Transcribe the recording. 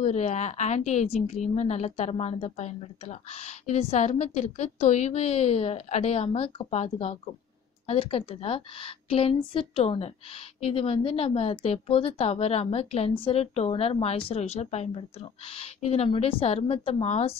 ஒரு anti ageing க்ரீமை நல்ல தரமானதை பயன்படுத்தலாம். இது சருமத்திற்கு தொய்வு அடையாமல் பாதுகாக்கும். அதற்கடுத்ததாக கிளென்சர், டோனர். இது வந்து நம்ம எப்போதும் தவறாமல் கிளென்சரு, டோனர், மாய்ஸ்சரைசர் பயன்படுத்தணும். இது நம்மளுடைய சருமத்தை மாசு.